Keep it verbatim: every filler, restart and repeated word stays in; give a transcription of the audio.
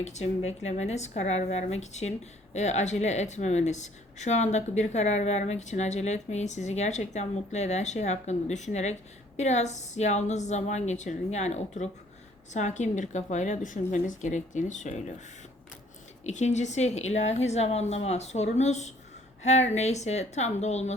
İçin beklemeniz, karar vermek için e, acele etmemeniz. Şu anda bir karar vermek için acele etmeyin. Sizi gerçekten mutlu eden şey hakkında düşünerek biraz yalnız zaman geçirin. Yani oturup sakin bir kafayla düşünmeniz gerektiğini söylüyor. İkincisi, ilahi zamanlama. Sorunuz her neyse tam da olması.